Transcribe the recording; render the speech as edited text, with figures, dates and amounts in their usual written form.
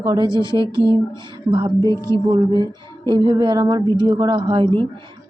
করে যে সে কী ভাববে, কী বলবে, এই ভেবে আর আমার ভিডিও করা হয়নি।